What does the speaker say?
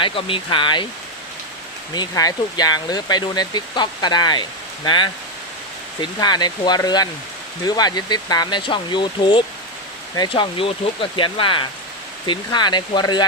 ก็มีขาย มีขายทุกอย่างหรือไปดูใน TikTok ก็ได้นะ สินค้าในครัวเรือน หรือว่าจะติดตามในช่อง YouTube ในช่อง YouTube ก็เขียนว่าสินค้าในครัวเรือน